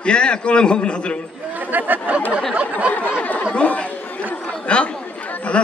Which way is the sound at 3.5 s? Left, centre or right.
Left.